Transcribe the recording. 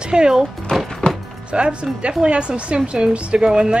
Tail. So I definitely have some Tsum Tsums to go in